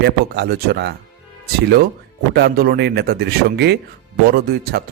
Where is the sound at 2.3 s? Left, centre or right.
Right.